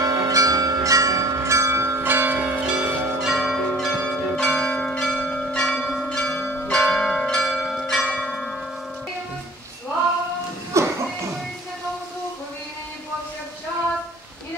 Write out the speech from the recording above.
Слава Отцю і Сину і Святому Духові, і нині повсякчас, і